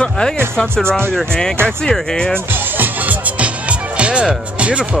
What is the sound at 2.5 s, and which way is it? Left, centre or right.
Music, right.